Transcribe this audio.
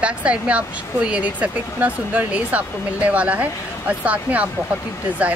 Back side में आपको ये देख सकते हैं कितना सुंदर लेस आपको मिलने वाला है और साथ में आप बहुत ही डिजाइन।